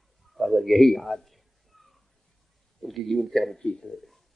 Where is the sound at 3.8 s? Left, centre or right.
Centre.